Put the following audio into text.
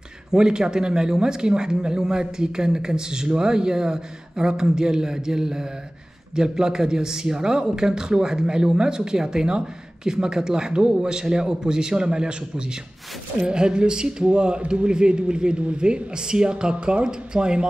هو اللي كيعطينا المعلومات. كاين واحد المعلومات اللي كنسجلوها، هي رقم ديال plaque ديال السيارة، وكندخلوا واحد المعلومات وكيعطينا كيف ما كتلاحظوا واش عليها opposition ولا ما عليهاش opposition. هاد le site هو www.السياقه card.ma.